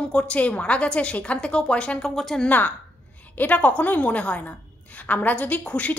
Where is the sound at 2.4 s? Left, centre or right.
Left.